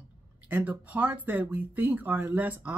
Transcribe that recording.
And the parts that we think are less